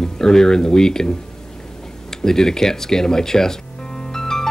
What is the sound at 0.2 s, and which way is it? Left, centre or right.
Speech, centre.